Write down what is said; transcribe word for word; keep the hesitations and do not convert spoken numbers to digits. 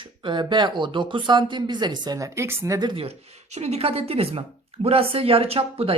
B O dokuz santim, bizden istenilen X nedir diyor. Şimdi dikkat ettiniz mi? Burası yarıçap, bu da